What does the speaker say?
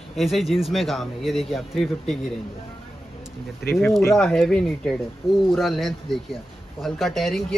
ऐसे ही जीन्स में काम है, ये देखिए आप 350 की रेंज है, 350। पूरा हैवी नीटेड है, पूरा लेंथ देखिए आप, हल्का टेयरिंग किया।